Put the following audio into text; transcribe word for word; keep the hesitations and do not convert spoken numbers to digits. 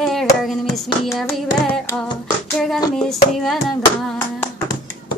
You're gonna miss me everywhere. Oh, you're gonna miss me when I'm gone.